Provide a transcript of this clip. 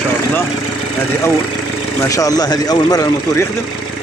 شاء الله هذه أول، ما شاء الله هذه أول مرة الموتور يخدم.